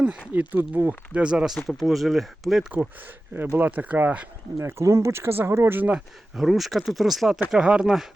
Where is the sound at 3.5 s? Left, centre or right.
Right.